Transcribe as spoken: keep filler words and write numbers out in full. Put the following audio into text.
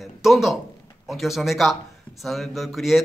どんどん音響照明家サウンドクリエイ